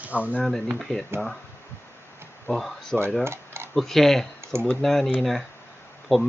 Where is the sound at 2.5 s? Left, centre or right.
Centre.